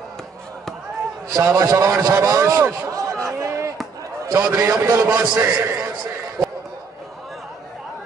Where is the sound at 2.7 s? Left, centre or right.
Right.